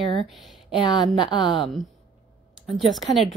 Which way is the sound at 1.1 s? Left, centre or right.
Centre.